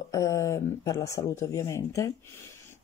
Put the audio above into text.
Per la salute ovviamente.